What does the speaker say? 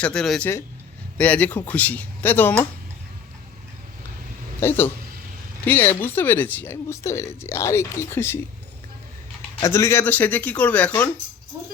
সাথে রয়েছে, তাই আজকে খুব খুশি, তাই তো মামা? তাই তো, ঠিক আছে, বুঝতে পেরেছি, আমি বুঝতে পেরেছি। আরে কি খুশি। আর তুলিকা এত সেজে কি করবে এখন?